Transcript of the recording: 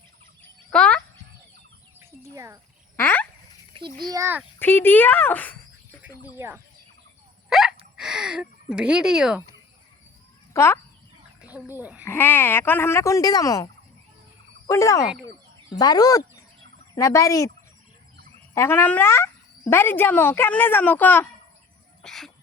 ক। ভিডিও। হ্যাঁ? Video. Video. Video. Video ক। ভিডিও। হ্যাঁ, এখন আমরা কোনটি যাবো? কোনটি যাবো? বারুদ না বাড়িত? এখন আমরা বাড়িত যাবো। কেমনে যাবো ক?